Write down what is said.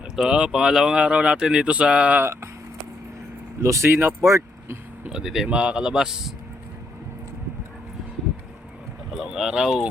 Ito, pangalawang araw natin dito sa Lucena Port. O, di tayo makakalabas. Pangalawang araw.